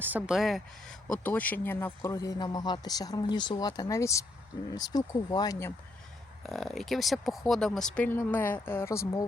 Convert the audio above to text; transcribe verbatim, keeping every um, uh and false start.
Себе, оточення навкруги намагатися гармонізувати, навіть спілкуванням, якимись походами, спільними розмовами.